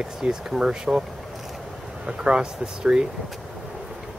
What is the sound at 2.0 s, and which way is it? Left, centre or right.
Speech, right.